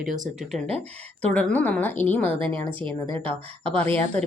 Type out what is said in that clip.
Videos ഇട്ടിട്ടുണ്ട്. തുടർന്നും നമ്മൾ ഇനിയും അത് തന്നെയാണ് ചെയ്യുന്നത് കേട്ടോ. അപ്പോൾ അറിയാത്ത.